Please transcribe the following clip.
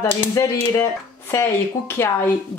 Ad inserire 6 cucchiai.